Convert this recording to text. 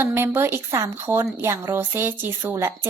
ส่วน member อีก 3 คนอย่างโรเซ่ จีซู และเจ